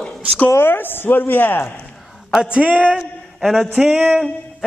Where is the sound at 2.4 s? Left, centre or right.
Right.